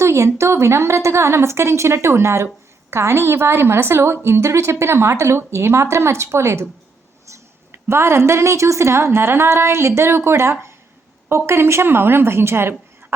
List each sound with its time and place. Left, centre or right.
0.0 s a woman's voice: right
7.7 s a woman's voice: right